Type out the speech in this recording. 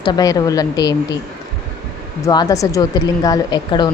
అష్టభైరవులు అంటే ఏమిటి? ద్వాదశ జ్యోతిర్లింగాలు ఎక్కడ?